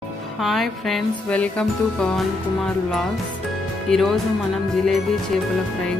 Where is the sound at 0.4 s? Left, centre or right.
Centre.